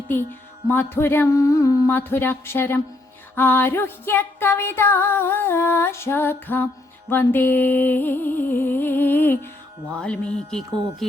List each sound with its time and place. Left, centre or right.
0.1 s music: left
1.4 s a sound: left
1.9 s music: left
9.9 s music: centre